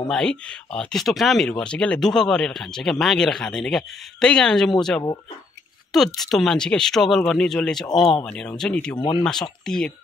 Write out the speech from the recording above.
है त्यस्तो कामहरू गर्छ क्या, दुःख गरेर खान्छ क्या, मागेर खाँदैन क्या। त्यही कारण चाहिँ म चाहिँ अब त्यस्तो मान्छे क्या, स्ट्रगल गर्ने, जसले चाहिँ अँ भनेर हुन्छ नि, त्यो मनमा शक्ति।